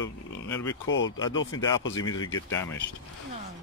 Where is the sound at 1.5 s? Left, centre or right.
Centre.